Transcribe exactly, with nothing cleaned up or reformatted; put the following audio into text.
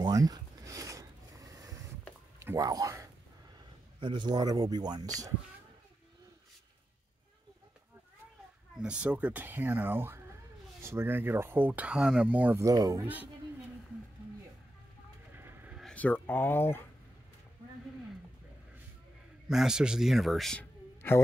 One. Wow. That is a lot of Obi-Wans. And Ahsoka Tano. So they're gonna get a whole ton of more of those. These are all Masters of the Universe. However,